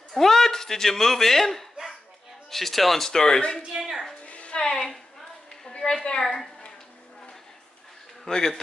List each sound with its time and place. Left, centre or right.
0.1 s speech: centre
3.7 s a woman's voice: centre
4.3 s music: left
5.7 s a woman's voice: centre
8.3 s speech: centre